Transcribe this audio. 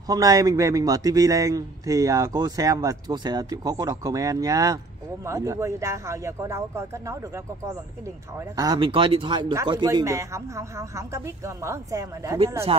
Hôm nay mình về mình mở tivi lên thì cô xem và cô sẽ chịu khó cô đọc comment nhá. Ủa mở tivi ra hồi giờ cô đâu có coi kết nối được đâu, cô coi bằng cái điện thoại đó. À mình coi điện thoại cũng được, coi tivi mà không có biết mở làm sao mà để không biết sao.